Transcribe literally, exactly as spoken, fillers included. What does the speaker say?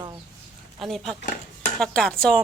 อันนี้ผักผักกาดซ้อม.